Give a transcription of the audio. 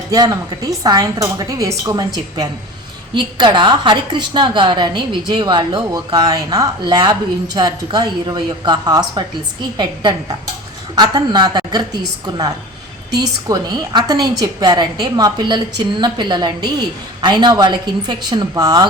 మధ్యాహ్నం ఒకటి, సాయంత్రం ఒకటి వేసుకోమని చెప్పాను. ఇక్కడ హరికృష్ణ గారని విజయవాడలో ఒక ఆయన ల్యాబ్ ఇన్ఛార్జ్గా 21 హాస్పిటల్స్కి హెడ్ అంట. అతను నా దగ్గర తీసుకున్నారు. తీసుకొని అతను ఏం చెప్పారంటే, మా పిల్లలు చిన్న పిల్లలండి, అయినా వాళ్ళకి ఇన్ఫెక్షన్ బాగా.